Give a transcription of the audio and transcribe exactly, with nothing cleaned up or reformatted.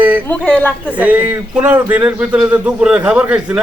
মুখে লাগতেছে। এই পনেরো দিনের ভিতরে যে দুপুরের খাবার খাইছি না।